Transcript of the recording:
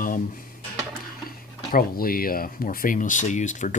Probably more famously used for